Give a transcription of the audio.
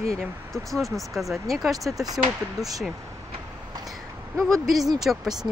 Верим. Тут сложно сказать. Мне кажется, это все опыт души. Ну вот березнячок поснимаю.